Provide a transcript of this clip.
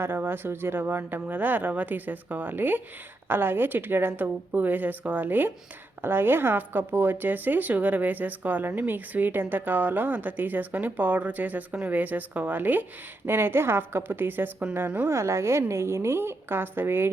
రవ్వ, సూజీ రవ్వ అంటాం కదా, ఆ రవ్వ తీసేసుకోవాలి. అలాగే చిటికెడంత ఉప్పు వేసేసుకోవాలి. అలాగే హాఫ్ కప్పు వచ్చేసి షుగర్ వేసేసుకోవాలండి. మీకు స్వీట్ ఎంత కావాలో అంత తీసేసుకొని పౌడర్ చేసేసుకొని వేసేసుకోవాలి. నేనైతే హాఫ్ కప్పు తీసేసుకున్నాను. అలాగే నెయ్యిని కాస్త వేడి.